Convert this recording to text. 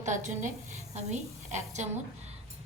তার জন্যে আমি 1 চামচ।